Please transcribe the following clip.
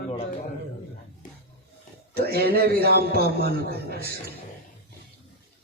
તો એને વિરામ પામવાનું કહ્યું છે.